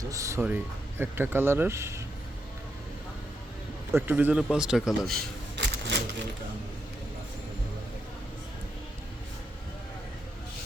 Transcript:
Sorry, একটা কালারের একটা ডিজাইনের পাঁচটা কালার।